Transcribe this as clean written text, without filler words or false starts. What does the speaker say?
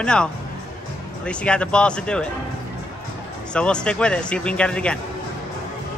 Know. At least you got the balls to do it. So we'll stick with it, see if we can get it again.